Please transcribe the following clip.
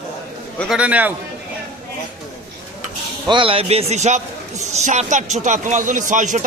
ওই কটা নেও। ও গেল বেশি সব 700-800 টাকা, তোমার জন্য 600।